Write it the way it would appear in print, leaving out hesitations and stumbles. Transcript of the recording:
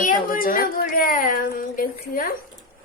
Niye Kalacak. bunu buraya döküyor?